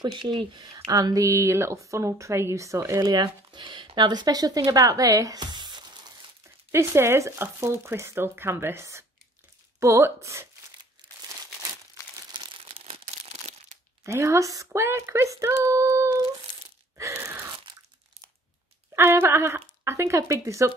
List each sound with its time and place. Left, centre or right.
0.0 s speech: right
0.7 s speech: right
3.0 s speech: right
3.5 s speech: right
5.4 s a sound: right
6.7 s speech: right
14.0 s speech: right
16.9 s gasp: right
18.9 s speech: right